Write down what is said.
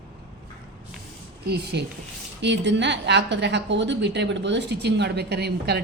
ಈ ಶೇಪ್. ಇದನ್ನು ಹಾಕಿದ್ರೆ ಹಾಕೋಬೋದು, ಬಿಟ್ಟರೆ ಬಿಡ್ಬೋದು. ಸ್ಟಿಚಿಂಗ್ ಮಾಡ್ಬೇಕಾದ್ರೆ ನಿಮ್ಗೆ ಕರೆಕ್ಟ್.